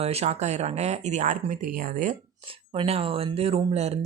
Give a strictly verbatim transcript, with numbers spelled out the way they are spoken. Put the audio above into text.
Shock ஆயிடுறாங்க. இது யாருக்குமே தெரியாது. உடனே அவள் வந்து ரூமில் இருந்து.